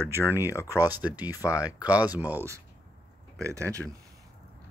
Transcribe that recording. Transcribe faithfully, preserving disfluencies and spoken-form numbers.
Journey across the DeFi cosmos. Pay attention.